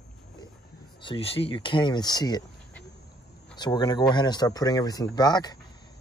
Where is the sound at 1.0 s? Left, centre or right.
Centre.